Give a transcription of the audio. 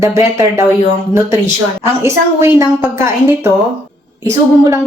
The better daw yung nutrition. Ang isang way ng pagkain nito, isubo mo lang.